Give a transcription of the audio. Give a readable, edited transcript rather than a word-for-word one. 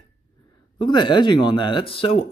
Look at that edging on that. That's so